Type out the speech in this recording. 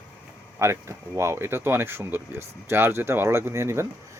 আরেকটা, ওয়াও, এটা তো অনেক সুন্দর ভিউয়ার্স, যার যেটা ভালো লাগবে নিয়ে নেবেন।